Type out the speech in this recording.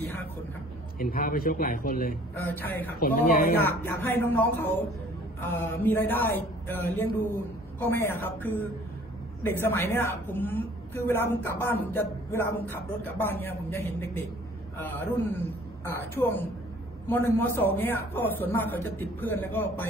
4-5 คนครับ เห็นพาไปชกหลายคนเลย ใช่ครับ ผลเป็นไง ก็อยากให้น้องๆเขา มีรายได้เลี้ยงดูพ่อแม่ครับ คือ เด็กสมัยเนี้ยผมคือเวลาผมกลับบ้านผมจะเวลาผมขับรถกลับบ้านเนี้ยผมจะเห็นเด็กๆรุ่น ช่วงม.1 ม.2 เนี้ยก็ส่วนมากเขาจะติดเพื่อนแล้วก็ไป